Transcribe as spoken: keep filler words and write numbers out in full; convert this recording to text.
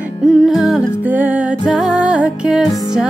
In all of the darkest